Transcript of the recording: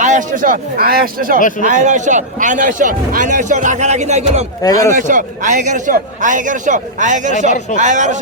আয় 800, আয় 800, আয় 900, আয় 900, আয় 900, রাখারাখি নাই গেলাম। আয় 900, আয় 1100, আয় 1100, আয় 1100, আয় 1200।